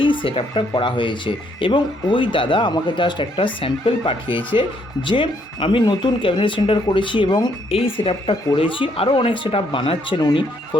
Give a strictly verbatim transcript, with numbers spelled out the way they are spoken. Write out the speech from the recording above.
এই সেট আপটা করা হয়েছে। এবং ওই দাদা আমাকে জাস্ট একটা স্যাম্পেল পাঠিয়েছে যে আমি নতুন ক্যাবিনেট সেন্টার করেছি এবং এই সেট আপটা করেছি, আরও অনেক সেট আপ বানাচ্ছেন উনি।